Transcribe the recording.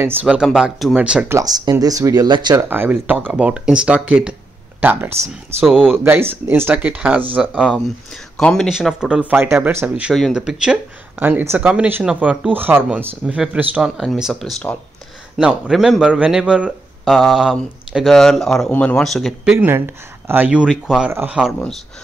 Friends, welcome back to MedCert class. In this video lecture, I will talk about Instakit tablets. So guys, Instakit has a combination of total 5 tablets. I will show you in the picture, and it's a combination of two hormones, mifepristone and misoprostol. Now remember, whenever a girl or a woman wants to get pregnant, you require hormones.